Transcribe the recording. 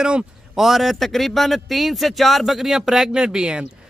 रहा हूँ और तकरीबन 3 से 4 बकरियां प्रेग्नेंट भी हैं।